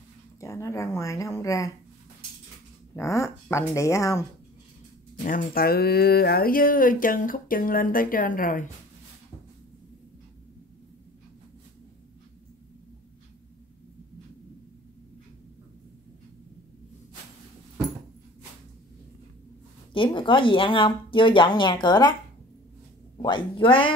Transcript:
Cho nó ra ngoài nó không ra. Đó, bành đĩa không? Nằm từ ở dưới chân, khúc chân lên tới trên rồi. Kiếm có gì ăn không? Chưa dọn nhà cửa đó. Quậy quá.